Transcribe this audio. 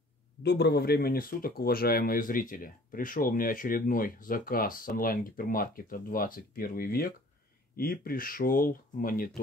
Доброго времени суток, уважаемые зрители! Пришел мне очередной заказ с онлайн-гипермаркета 21 век и пришел монитор.